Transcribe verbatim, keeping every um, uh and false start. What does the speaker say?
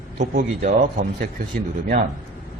돋보기죠. 검색 표시 누르면.